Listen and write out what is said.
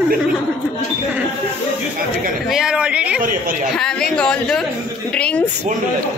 We are already having all the drinks.